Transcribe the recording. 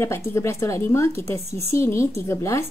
Dapat 13 tolak 5, kita sisi ni 13.